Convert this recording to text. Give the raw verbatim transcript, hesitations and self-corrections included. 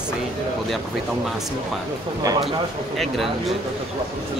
Poder aproveitar ao máximo o parque. O parque é grande.